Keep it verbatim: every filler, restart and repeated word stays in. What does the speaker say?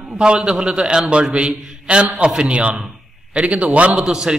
Vowel হলে তো an বসবেই। An opinion, এটি কিন্তু ওয়ান মতো উচ্চারিত।